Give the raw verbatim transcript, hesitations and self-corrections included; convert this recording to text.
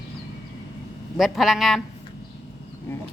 เบิดพลังงาน